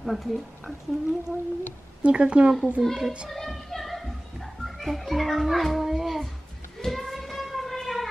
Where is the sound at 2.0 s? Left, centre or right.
Right.